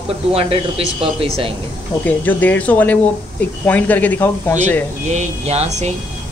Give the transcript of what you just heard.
आपको 200 रुपीज़ पर पीस आएंगे। ओके, जो 150 वाले वो एक पॉइंट करके दिखाओ कि कौन से है। ये यहाँ से।